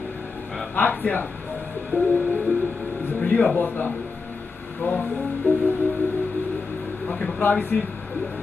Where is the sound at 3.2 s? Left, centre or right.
Left.